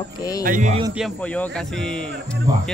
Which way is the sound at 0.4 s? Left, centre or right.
Right.